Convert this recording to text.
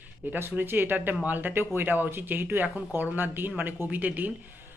এটা শুনেছি এটা একটা মালদাতেও করে দেওয়া উচিত, যেহেতু এখন করোনার দিন, মানে কোভিডের দিন।